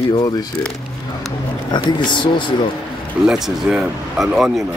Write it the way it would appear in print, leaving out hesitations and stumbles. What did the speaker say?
Eat all this shit. I think it's saucy though. Lettuce, yeah, and onion.